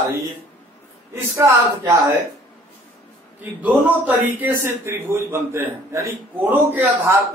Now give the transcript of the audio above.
रही है। इसका अर्थ क्या है कि दोनों तरीके से त्रिभुज बनते हैं, यानी कोणों के आधार।